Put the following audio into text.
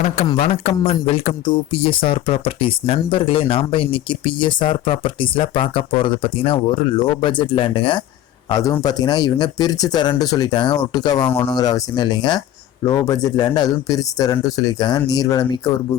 வணக்கம் வணக்கம் and welcome to PSR Properties. நண்பர்களே, நாம் இன்னைக்கு பிஎஸ்ஆர் ப்ராப்பர்ட்டிஸில் பார்க்க போகிறது பார்த்தீங்கன்னா ஒரு லோ பட்ஜெட் லேண்டுங்க. அதுவும் பார்த்தீங்கன்னா இவங்க பிரித்து தரேன்ட்டு சொல்லிட்டாங்க. ஒட்டுக்கா வாங்கணுங்கிற அவசியமே இல்லைங்க. Low budget land, அதுவும் பிரித்து தரேன்ட்டு சொல்லியிருக்காங்க. நீர்வளமிக்க ஒரு